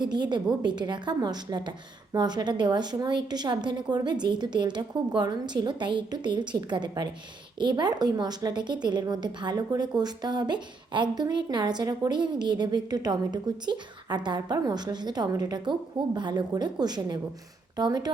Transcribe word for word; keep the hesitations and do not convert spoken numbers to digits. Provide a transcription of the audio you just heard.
দিয়ে দেবো বেটে রাখা মশলাটা। মশলাটা দেওয়ার সময় একটু সাবধানে করবে, যেহেতু তেলটা খুব গরম ছিল তাই একটু তেল ছিটকাতে পারে। এবার ওই মশলাটাকে তেলের মধ্যে ভালো করে কষতে হবে। এক দু মিনিট নাড়াচাড়া করেই আমি দিয়ে দেবো একটু টমেটো কুচি, আর তারপর মশলার সাথে টমেটোটাকেও খুব ভালো করে কষে নেব। টমেটো।